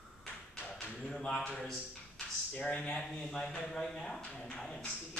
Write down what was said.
Dr. Nunemacher is staring at me in my head right now, and I am sticking